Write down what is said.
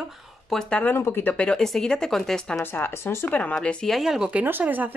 Pues tardan un poquito, pero enseguida te contestan, o sea, son súper amables. Si hay algo que no sabes hacer,